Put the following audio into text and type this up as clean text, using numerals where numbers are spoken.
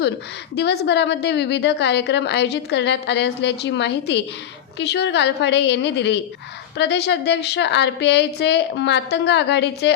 दिवसभरामध्ये विविध कार्यक्रम आयोजित करण्यात आले असल्याची माहिती किशोर गालफाडे यांनी दिली. प्रदेशाध्यक्ष RPIचे मातंग आघाडीचे.